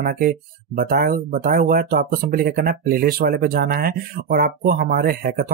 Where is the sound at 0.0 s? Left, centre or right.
Right.